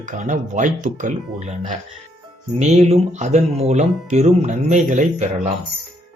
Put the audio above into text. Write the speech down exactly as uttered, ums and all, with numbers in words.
வாய்ப்புகள் உள்ளன. மேலும் அதன் மூலம் பெரும் நன்மைகளை பெறலாம்.